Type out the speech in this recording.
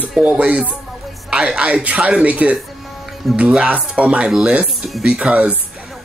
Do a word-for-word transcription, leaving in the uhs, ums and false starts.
Always, I, I try to make it last on my list because